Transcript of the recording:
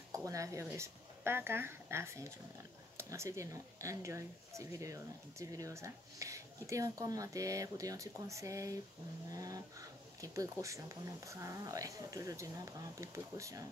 Coronavirus pa ka la fin du monde. Mwen swete nou enjoy ti videyo sa. Kite yon kòmantè, pote yon ti konsèy pou nou, ki prekosyon pou nou pran. Wè, yo toujou di nou pran anpil prekosyon.